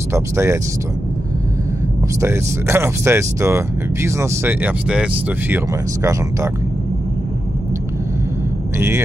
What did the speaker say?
Обстоятельства. Обстоятельства бизнеса и обстоятельства фирмы, скажем так. И